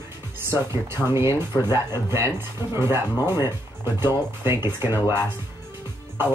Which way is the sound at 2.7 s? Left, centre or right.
Right.